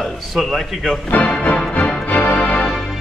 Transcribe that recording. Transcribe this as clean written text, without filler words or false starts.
So that I could go.